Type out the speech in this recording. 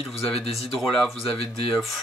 Vous avez des hydrolats, vous avez des